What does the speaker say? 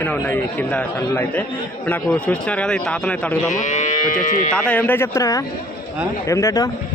ఉన్నాయి కింద సన్నులు అయితే. ఇప్పుడు నాకు చూస్తున్నారు కదా, ఈ తాతనైతే అడుగుదాము. వచ్చేసి తాత, ఏం రేట్ చెప్తున్నా? ఏం రేటు?